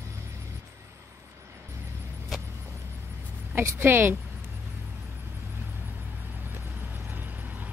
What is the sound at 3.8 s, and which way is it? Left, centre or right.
Speech, right.